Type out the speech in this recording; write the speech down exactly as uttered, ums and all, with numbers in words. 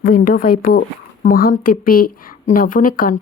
Window వైపు మొహం తిప్పి నవ్వుని.